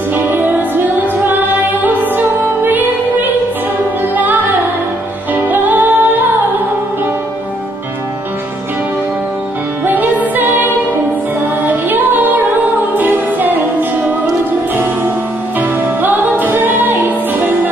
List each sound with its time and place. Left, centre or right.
0.1 s music: right
9.8 s music: right
15.8 s music: right